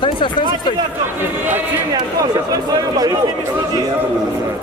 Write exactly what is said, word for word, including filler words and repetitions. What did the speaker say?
Останься, останься, стой. Активнее, Антон, готовь свою борьбу.